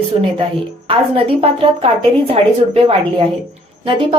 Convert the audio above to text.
दिसून येत आहे. आज नदीपात्रात काटेरी झाडे झुडपे वाढली आहेत. नदी.